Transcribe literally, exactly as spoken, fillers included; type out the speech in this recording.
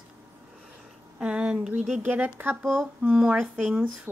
And we did get a couple more things.